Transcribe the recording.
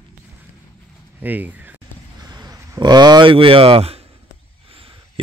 에이. 아이고야.